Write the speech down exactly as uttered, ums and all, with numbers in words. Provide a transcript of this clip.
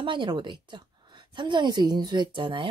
사만이라고 돼 있죠. 삼성에서 인수했잖아요.